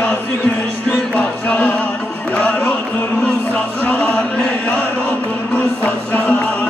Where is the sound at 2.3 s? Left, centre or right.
Left.